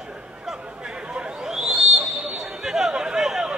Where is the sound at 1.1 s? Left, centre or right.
Centre.